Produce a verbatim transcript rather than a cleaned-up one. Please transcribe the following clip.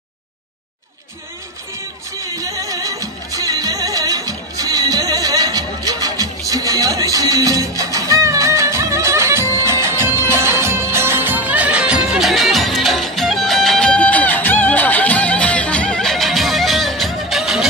Çektim çile, çile, çile, çile yar çile.